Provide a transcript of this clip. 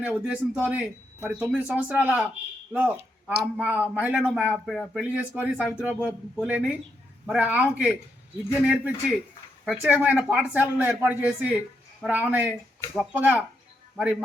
అనే ఉద్దేశంతో మరి 9 సంవత్సరాలలో ఆ మా మహిళను పెళ్లి చేసుకొని సావిత్రిబాయి పూలేని మరి ఆమెకి విద్య నేర్పించి ప్రత్యేకమైన పాఠశాలలు ఏర్పాటు చేసి మరి ఆమెని గొప్పగా మరి.